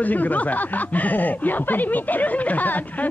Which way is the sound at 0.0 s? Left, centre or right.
Left.